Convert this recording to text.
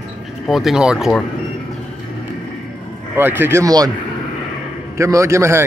Haunting Hardcore. All right, kid, give him one. Give him a hang.